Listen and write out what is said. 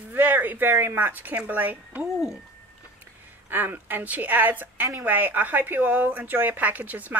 Very, very much, Kimberly. Ooh. And she adds, anyway, I hope you all enjoy your package as much.